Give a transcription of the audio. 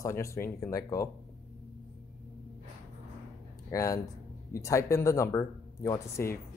On your screen, you can let go. And you type in the number you want to save.